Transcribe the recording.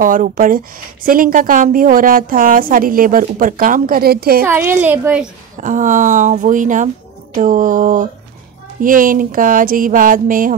और ऊपर सीलिंग का काम भी हो रहा था, सारी लेबर ऊपर काम कर रहे थे, सारे लेबर। हाँ वही ना। तो ये इनका जी बाद में।